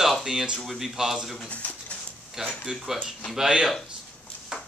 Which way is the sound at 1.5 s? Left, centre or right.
Left.